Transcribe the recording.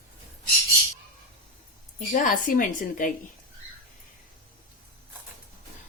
ಈಗ ಹಸಿಮೆಣಸಿನ್ಕಾಯಿ.